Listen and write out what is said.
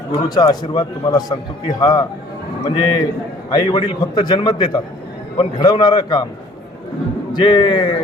गुरुचा आशीर्वाद तुम्हाला सांगतो की हा म्हणजे आई वडील फक्त जन्मच देतात, पण घडवणारं काम जे.